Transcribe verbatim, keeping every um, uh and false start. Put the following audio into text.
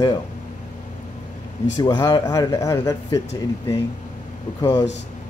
Hell. And you say, well, how, how did that, how did that fit to anything? Because